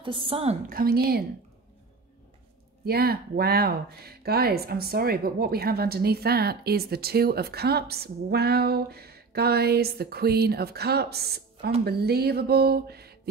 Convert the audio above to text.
The sun coming in. Yeah, wow. Guys, I'm sorry, but what we have underneath that is the Two of Cups. Wow. Guys, the Queen of Cups. Unbelievable.